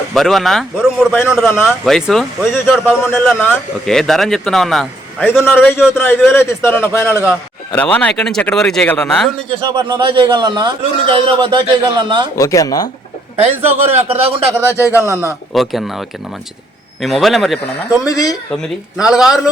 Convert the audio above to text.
బరువు అన్నా? బరువు 3 పైన ఉంటుందన్న. వయసు? వయసు చోటు 13 నెలలు అన్న. ఓకే, ధర అని చెప్తున్నావు అన్నా? 5,500 చదువుతున్నా, 5,000 అయితే ఇస్తానన్న ఫైనల్ గా. రవాణా ఎక్కడి నుంచి ఎక్కడి వరకు చేయగలరన్నా? నెల్లూరు నుంచి విశాఖపట్నం దాకా చేయగలనన్నా, నెల్లూరు నుంచి హైదరాబాద్ దాకా చేయగలనన్నా. ఓకే అన్నా. ట్రైన్ సౌకర్యం ఎక్కడ దాకా ఉంటే అక్కడ దాకా చేయగలనన్నా. ఓకే అన్న, ఓకే అన్న, మంచిది. మీ మొబైల్ నెంబర్ చెప్పండి అన్న. 9 9 4 6.